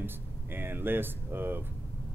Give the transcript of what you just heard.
And less of.